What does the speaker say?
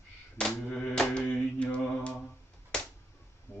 Шеня.